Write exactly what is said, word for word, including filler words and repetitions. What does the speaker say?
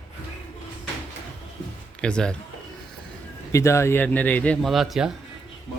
Güzel. Bir daha yer nereydi? Malatya.